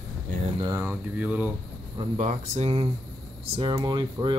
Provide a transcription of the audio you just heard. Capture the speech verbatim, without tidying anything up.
And uh, I'll give you a little unboxing ceremony for you.